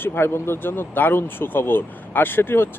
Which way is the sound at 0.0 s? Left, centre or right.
Left.